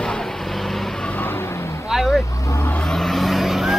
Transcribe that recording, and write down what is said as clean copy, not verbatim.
आयो है।